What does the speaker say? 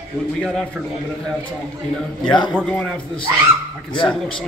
We got after it a little bit at halftime, you know. Yeah. We're going after this. I can see the looks on.